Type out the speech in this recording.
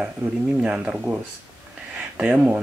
Rurimo imyanda rwose. Diamond.